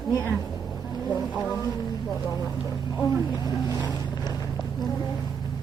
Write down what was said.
นี่อ่ะ เดี๋ยวเอาบอกลองละ โอ้ย